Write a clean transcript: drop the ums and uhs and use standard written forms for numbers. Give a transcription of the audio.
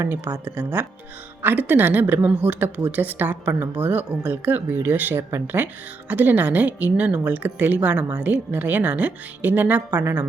பண்ணி பார்த்துக்கோங்க. அடுத்து நான் பிரம்ம முகூர்த்த பூஜை ஸ்டார்ட் பண்ணும்போது உங்களுக்கு வீடியோ ஷேர் பண்ணுறேன். அதில் நான் இன்னும் உங்களுக்கு தெளிவான மாதிரி நிறைய நான் என்னென்ன பண்ணணும்.